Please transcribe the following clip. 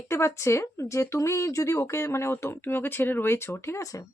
দেখতে পাচ্ছে যে তুমি যদি ওকে মানে তুমি ওকে ছেড়ে রয়েছো, ঠিক আছে?